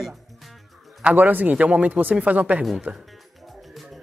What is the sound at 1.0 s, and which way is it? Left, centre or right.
Speech, right.